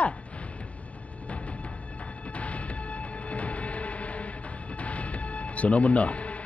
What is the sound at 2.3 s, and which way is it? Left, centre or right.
Music, left.